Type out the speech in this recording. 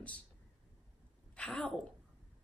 How?